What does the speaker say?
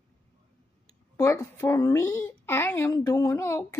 But for me, I am doing okay.